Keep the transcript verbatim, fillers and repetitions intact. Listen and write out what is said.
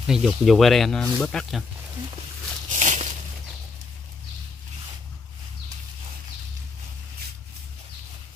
Đây, dục dục qua đây anh, anh bóp đất cho.